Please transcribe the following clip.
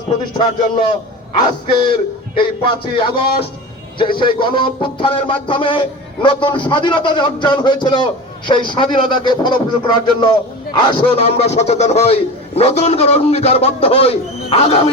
প্রতিষ্ঠার জন্য আজকের এই 5ই আগস্ট যে সেই গণ অভ্যুত্থানের মাধ্যমে নতুন স্বাধীনতা যে অর্জন হয়েছিল, সেই স্বাধীনতাকে ফলপ্রসূ করার জন্য আসুন আমরা সচেতন হই, নতুন করে অঙ্গীকারবদ্ধ হই। আগামী।